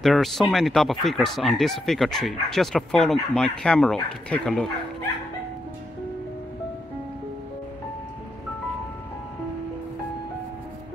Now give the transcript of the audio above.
There are so many double figures on this fig tree. Just follow my camera to take a look.